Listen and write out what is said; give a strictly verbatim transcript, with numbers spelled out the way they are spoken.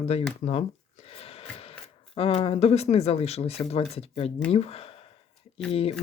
Дають нам. А, До весни залишилося двадцять п'ять днів. І